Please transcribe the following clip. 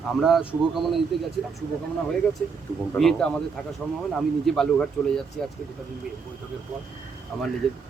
আমরা শুভকামনা দিতে গেছিলাম, শুভকামনা হয়ে গেছে। বিয়েতে আমাদের থাকা সম্ভব হবে না। আমি নিজে বালুরঘাট চলে যাচ্ছি আজকে গোটা দিন বৈঠকের পর। আমার নিজের।